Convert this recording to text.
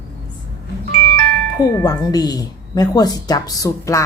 ผู้หวังดี แม่ครัวสิจับชุดล่าง